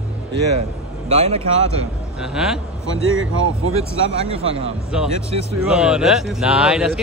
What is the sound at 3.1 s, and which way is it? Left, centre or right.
Speech, right.